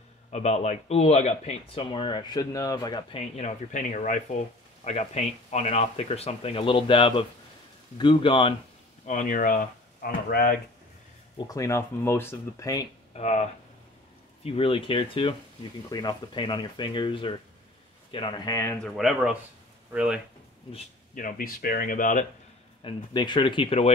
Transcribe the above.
About like, ooh, I got paint somewhere I shouldn't have. I got paint, you know, if you're painting a rifle, I got paint on an optic or something. A little dab of GooGone on your on a rag will clean off most of the paint. If you really care to, you can clean off the paint on your fingers or get on your hands or whatever else, really. Just, you know, be sparing about it and make sure to keep it away.